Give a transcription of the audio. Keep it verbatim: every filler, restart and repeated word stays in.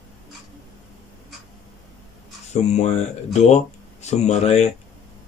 ثم دو، ثم ري.